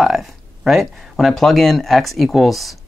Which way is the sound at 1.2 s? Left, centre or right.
Centre.